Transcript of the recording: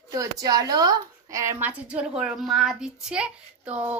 তো চলো, মাছের ঝোল মা দিচ্ছে, তো।